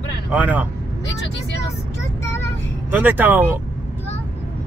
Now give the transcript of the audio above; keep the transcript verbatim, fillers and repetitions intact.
¿O no? De hecho, Tiziano... Yo estaba... ¿Dónde estaba vos? Yo.